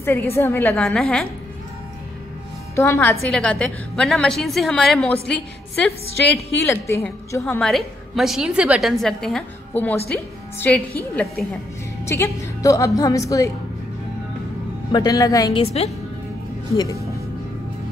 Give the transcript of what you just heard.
तरीके से हमें लगाना है तो हम हाथ से ही लगाते हैं, वरना मशीन से हमारे मोस्टली सिर्फ स्ट्रेट ही लगते हैं। जो हमारे मशीन से बटन्स लगते हैं वो मोस्टली स्ट्रेट ही लगते हैं, ठीक है। तो अब हम इसको बटन लगाएंगे इस पर, ये देखो।